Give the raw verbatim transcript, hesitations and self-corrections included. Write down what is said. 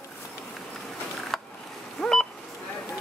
Come on.